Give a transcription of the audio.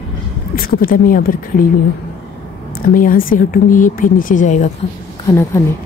इसको पता है मैं यहाँ पर खड़ी हुई हूँ। अब मैं यहाँ से हटूँगी, ये फिर नीचे जाएगा खाना खाने।